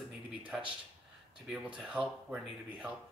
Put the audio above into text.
That need to be touched, to be able to help where need to be helped.